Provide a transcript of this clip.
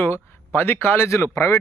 10 కాలేజీలు ప్రైవేట్.